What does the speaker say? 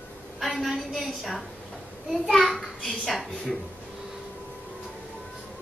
あれ何電車？電車。電車。